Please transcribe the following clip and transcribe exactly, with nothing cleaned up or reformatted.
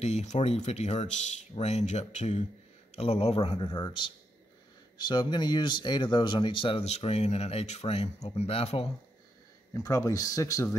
forty, fifty hertz range up to a little over a hundred hertz. So I'm gonna use eight of those on each side of the screen and an H-frame open baffle, and probably six of